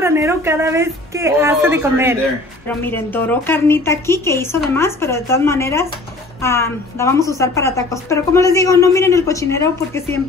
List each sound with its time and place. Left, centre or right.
0.0 s a woman's voice: centre
2.8 s a woman's voice: centre